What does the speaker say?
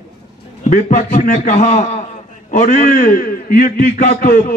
विपक्ष ने कहा अरे ये टीका तो